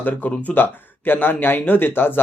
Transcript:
सादर करून सुद्धा त्यांना न्याय न देता.